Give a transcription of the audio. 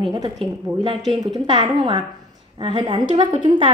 Huyền có thực hiện một buổi livestream của chúng ta đúng không ạ? Hình ảnh trước mắt của chúng ta.